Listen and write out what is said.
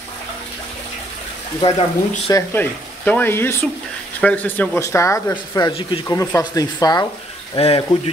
E vai dar muito certo aí. Então é isso. Espero que vocês tenham gostado. Essa foi a dica de como eu faço DENFAL. Cuido.